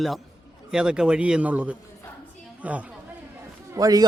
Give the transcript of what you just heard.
ഏതൊക്കെ വഴി എന്നുള്ളത്. വഴി.